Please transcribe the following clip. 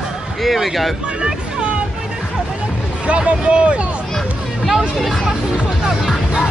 Here we go. Come on, boys. Now it's going to smash on the side.